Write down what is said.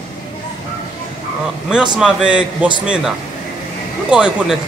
Mwen ansanm avèk Bòs Mena. M kwè w rekonèt.